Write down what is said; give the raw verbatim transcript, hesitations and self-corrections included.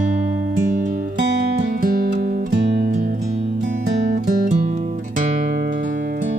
(no speech)